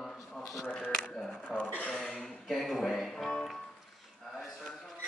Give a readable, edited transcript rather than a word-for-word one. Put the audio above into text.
Off the record called Gang Away. I started.